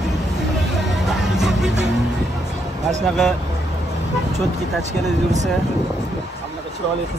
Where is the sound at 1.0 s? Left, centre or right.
Centre.